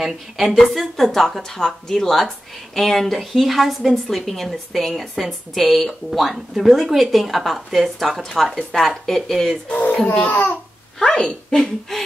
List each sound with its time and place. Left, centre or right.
0.0 s speech: centre
8.2 s speech: centre
9.7 s speech: left
11.0 s speech: centre